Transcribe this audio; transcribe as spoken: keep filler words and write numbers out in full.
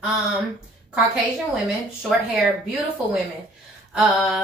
Um, Caucasian women, short hair, beautiful women. Uh,